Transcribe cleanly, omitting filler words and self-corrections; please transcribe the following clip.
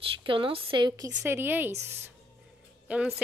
Que eu não sei o que seria isso. Eu não sei.